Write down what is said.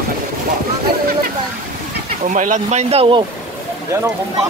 Oh, may landmine daw, oh. Yan o, kung.